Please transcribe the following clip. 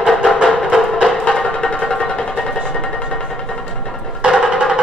(no speech)